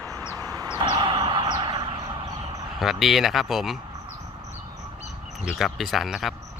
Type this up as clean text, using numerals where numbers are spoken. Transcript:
สวัสดีนะครับผม อยู่กับพี่สันนะครับ